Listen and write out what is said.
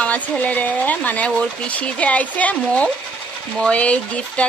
আমার ছেলেরে, মানে ওর পিসি যে আইছে মৌ, মৌ এই গিফটটা।